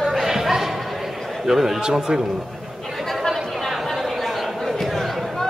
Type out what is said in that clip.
やべえな、一番強いかもな。